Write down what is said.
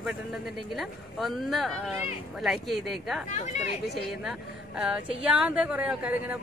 ഇഷ്ടപ്പെട്ടിട്ടുണ്ടെന്നുണ്ടെങ്കിൽ ഒന്ന് ലൈക്ക് ചെയ്തേക്കുക. സബ്സ്ക്രൈബ് ചെയ്യാതെ കുറേ ആൾക്കാരിങ്ങനെ.